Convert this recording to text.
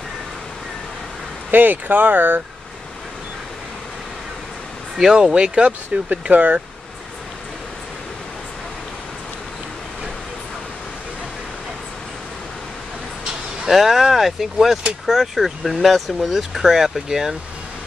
Hey, car. Yo, wake up, stupid car. Ah, I think Wesley Crusher's been messing with this crap again.